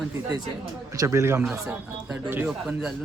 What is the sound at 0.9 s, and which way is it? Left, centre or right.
Speech, centre.